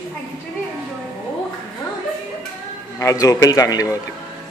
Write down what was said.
Actually enjoy. हो, खरंच. आज झोपेल चांगली बहुतेक.